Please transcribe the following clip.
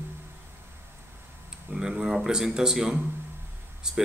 Una nueva presentación.